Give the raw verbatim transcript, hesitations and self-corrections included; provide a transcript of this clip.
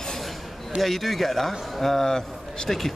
Yeah, you do get that. Uh, sticky.